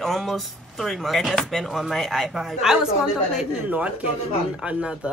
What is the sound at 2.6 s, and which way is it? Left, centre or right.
Speech, centre.